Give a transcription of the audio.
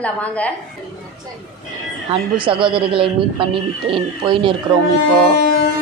வாங்க. அன்பு சகோதரிகளை மீட் பண்ணிவிட்டேன். போயின்னு இருக்கிறோம் இப்போது.